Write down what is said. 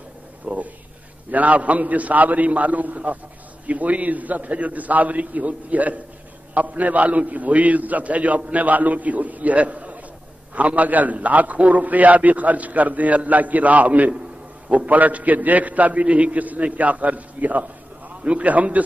तो जनाब हम दिसावरी मालूम का कि वही इज्जत है जो दिसावरी की होती है, अपने वालों की वही इज्जत है जो अपने वालों की होती है। हम अगर लाखों रुपया भी खर्च कर दें अल्लाह की राह में, वो पलट के देखता भी नहीं किसने क्या खर्च किया, क्योंकि हम।